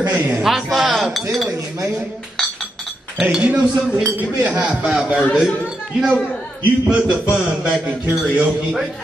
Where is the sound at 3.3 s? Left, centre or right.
Centre.